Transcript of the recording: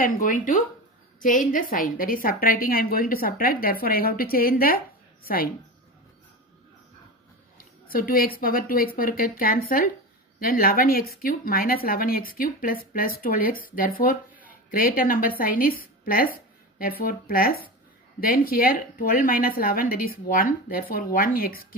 I am going to change the sign, that is subtracting, I am going to subtract, therefore I have to change the sign. So 2x power 2x power get cancelled. Then 11x cube minus 11x cube plus plus 12x, therefore greater number sign is plus, therefore plus. Then here 12 minus 11, that is 1, therefore 1x cube.